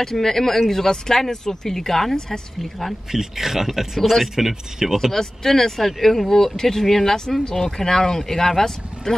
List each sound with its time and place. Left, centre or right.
0.0 s speech: centre
2.1 s a woman's voice: left
3.1 s speech: centre
5.1 s speech: centre